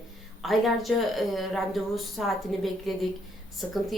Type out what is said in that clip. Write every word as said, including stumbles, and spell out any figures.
Aylarca e, randevu saatini bekledik, sıkıntı.